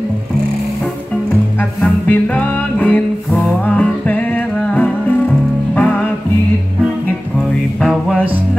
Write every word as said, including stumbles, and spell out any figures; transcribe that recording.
At nang bilangin ko ang pera, bakit ito'y bawas na?